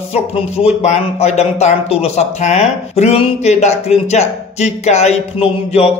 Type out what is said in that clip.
ស្រុកភ្នំស្រួចបានឲ្យដឹងតាមទូរស័ព្ទថា រឿងគេដាក់គ្រឿងចក្រជីកកាយភ្នំយក